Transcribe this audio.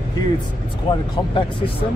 Here it's quite a compact system.